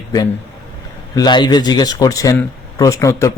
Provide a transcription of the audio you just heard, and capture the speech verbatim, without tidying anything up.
দেখবেন। লাইভে জিজ্ঞেস করছেন, প্রশ্ন উত্তর।